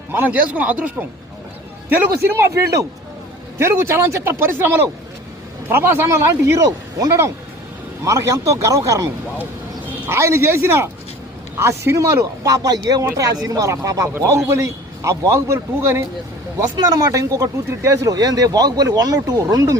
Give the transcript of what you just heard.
మనం చేసుకున్న అదృష్టం. తెలుగు సినిమా ఫీల్డ్, తెలుగు చలనచిత్ర పరిశ్రమలో ప్రభాస్ అన్న లాంటి హీరో ఉండడం మనకెంతో గర్వకారణం. ఆయన చేసిన ఆ సినిమాలు అబ్బాబా ఏముంటాయి ఆ సినిమాలు, అబ్బాబా బాహుబలి, ఆ బాహుబలి 2 కానీ వస్తుందన్నమాట ఇంకొక 2-3 డేస్లో. ఏంది బాహుబలి 1, 2 రెండు.